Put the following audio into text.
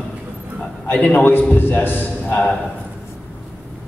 I didn't always possess.